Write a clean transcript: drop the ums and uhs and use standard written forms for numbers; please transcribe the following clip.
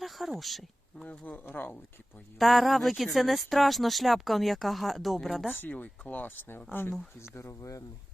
Хороший. Ну, його равлики поїли. Та равлики, це не страшно, шляпка он яка добра, да? Він цілий, класний, вообще, А ну. такий здоровенний.